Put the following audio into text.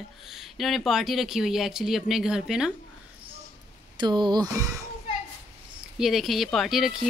इन्होंने पार्टी रखी हुई है एक्चुअली अपने घर पे ना, तो ये देखें ये पार्टी रखी।